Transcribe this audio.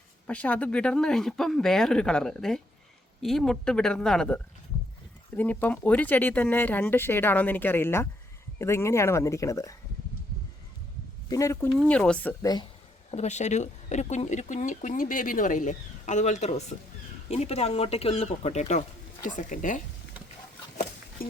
പക്ഷെ അത് വിടർന്നു കഴിഞ്ഞപ്പം വേറൊരു കളറ്. ഇതേ ഈ മുട്ട് വിടർന്നതാണിത്. ഇതിനിപ്പം ഒരു ചെടി തന്നെ രണ്ട് ഷെയ്ഡാണോന്ന് എനിക്കറിയില്ല. ഇത് ഇങ്ങനെയാണ് വന്നിരിക്കുന്നത്. പിന്നെ ഒരു കുഞ്ഞ് റോസ് ദേ, അത് പക്ഷേ ഒരു കുഞ്ഞ് കുഞ്ഞ് ബേബി എന്ന് പറയില്ലേ, അതുപോലത്തെ റോസ്. ഇനിയിപ്പോൾ ഇത് അങ്ങോട്ടേക്ക് ഒന്ന് പൊക്കോട്ടെ കേട്ടോ, ഒറ്റ സെക്കൻഡേ.